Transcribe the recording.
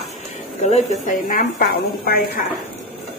ก็เลยจะใส่น้ำเปล่าลงไปค่ะ